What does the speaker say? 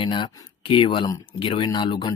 కేవలం 24 గంటలు.